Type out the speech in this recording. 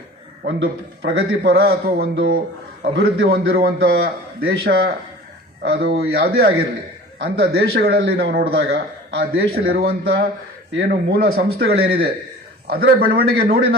ಒಂದು ಪ್ರಗತಿಪರ ಅಥವಾ ಒಂದು ಅಭಿವೃದ್ಧಿ ಹೊಂದಿರುವಂಥ ದೇಶ ಅದು ಯಾವುದೇ ಆಗಿರಲಿ, ಅಂಥ ದೇಶಗಳಲ್ಲಿ ನಾವು ನೋಡಿದಾಗ ಆ ದೇಶದಲ್ಲಿರುವಂಥ ಏನು ಮೂಲ ಸಂಸ್ಥೆಗಳೇನಿದೆ ಅದರ ಬೆಳವಣಿಗೆ ನೋಡಿ.